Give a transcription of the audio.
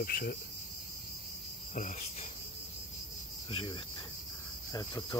Lepše rasti, živeti. Eto to.